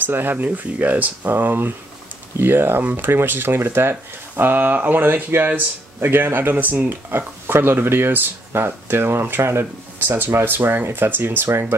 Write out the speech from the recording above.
That I have new for you guys. Yeah, I'm pretty much just gonna leave it at that. I want to thank you guys. Again, I've done this in a crudload of videos. Not the other one. I'm trying to censor my swearing, if that's even swearing, but.